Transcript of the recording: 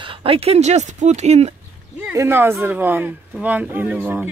I can just put in another one. One in one.